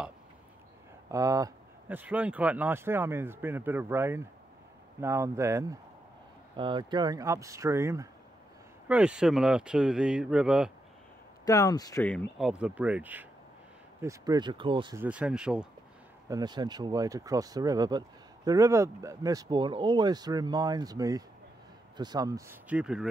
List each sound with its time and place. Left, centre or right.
1.1 s speech: centre
11.4 s speech: centre; by 15.0 s right
15.0 s speech: centre
16.3 s speech: centre